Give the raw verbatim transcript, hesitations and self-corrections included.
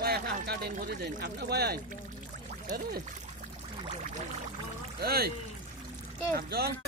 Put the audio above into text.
হালকা ডেন করে দেন আপনি ভাই। এই আফজল।